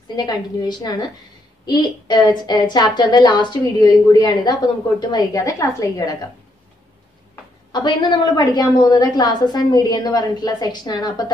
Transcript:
Continuation ആണ്. ഈ ചാപ്റ്ററിന്റെ last വീഡിയോയും കൂടിയാണിത്. അപ്പൊ നമുക്ക് ഒട്ടും വൈകാതെ ക്ലാസ്സിലേക്ക് കിടക്കാം. അപ്പൊ ഇന്ന് നമ്മൾ പഠിക്കാൻ പോകുന്നത് classes and media എന്ന് പറഞ്ഞിട്ടുള്ള സെക്ഷനാണ്. അപ്പൊ